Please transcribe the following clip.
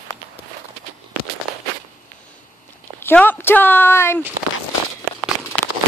Jump time!